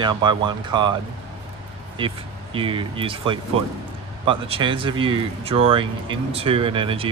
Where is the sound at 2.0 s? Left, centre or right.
Centre.